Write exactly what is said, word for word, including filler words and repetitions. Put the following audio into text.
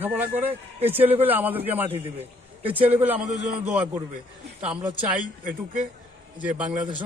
লেখাপড়া করে, এই ছেলেপেলে আমাদেরকে মাটি দিবে, এই ছেলেপেলে আমাদের জন্য দোয়া করবে। তা আমরা চাই এটুকে যে বাংলাদেশের।